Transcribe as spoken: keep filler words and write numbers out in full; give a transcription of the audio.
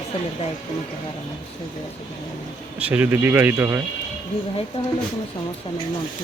ছেলের দায়িত্ব নিতে পারে না, অবশ্যই যোগাযোগ হবে না। সে যদি বিবাহিত হয়? বিবাহিত হলে কোনো সমস্যা নেই, মন।